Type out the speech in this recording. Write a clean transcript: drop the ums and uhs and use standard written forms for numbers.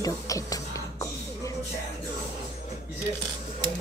이렇게 두 개.